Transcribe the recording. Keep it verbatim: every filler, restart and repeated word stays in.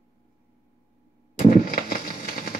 (no speech)